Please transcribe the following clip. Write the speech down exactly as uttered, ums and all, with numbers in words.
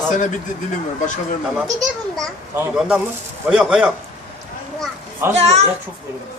Sana bir dilim ver, başka verme. Tamam. Bir de bundan. Tamam. Bir de ondan mı? O yok, o yok. Az ver ya, çok veriyorum.